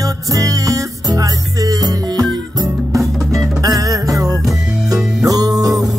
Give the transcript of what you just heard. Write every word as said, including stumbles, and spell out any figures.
Your tears I see, and no, no.